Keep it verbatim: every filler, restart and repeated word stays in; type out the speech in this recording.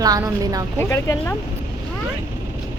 Plan ఉంది నాకు. ఎక్కడికి వెళ్దాం?